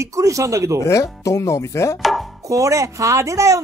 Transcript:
びっくりしたんだけど。え？どんなお店？これ派手だよ。